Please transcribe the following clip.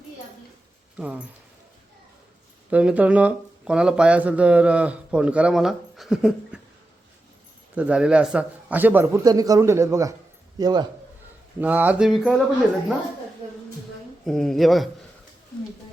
हां, तर मित्रांनो, कोणाला पाहिजे असेल तर फोन करा मला. तर झालेले असा असे भरपूर त्यांनी करून दिलेत बघा. हे बघा ना, अर्धे विकायला पण दिलेत ना. हे बघा.